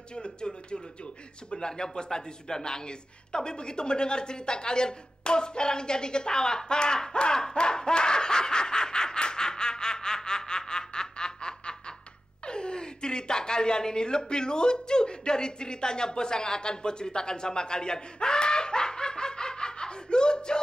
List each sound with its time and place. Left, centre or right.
0.1 s a woman's voice: left